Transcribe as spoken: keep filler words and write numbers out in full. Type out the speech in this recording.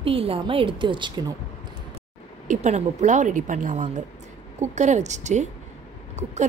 இல்லாமல் எடுத்து வச்சுக்கணும். இப்போ நம்ம புலாவ் ரெடி பண்ணலாம் வாங்க. குக்கரை வச்சுட்டு குக்கர்.